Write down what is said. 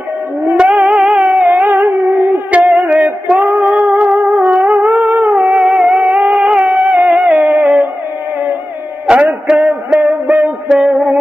عنك غطاءك فبصرك.